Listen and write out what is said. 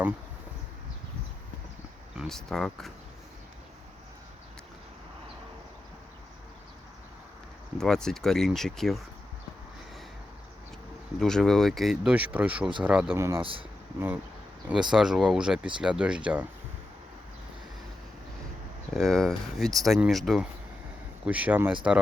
Ось так. 20 корінчиків. Дуже великий дощ пройшов з градом у нас. Ну, висаджував уже після дождя. Відстань між кущами стара.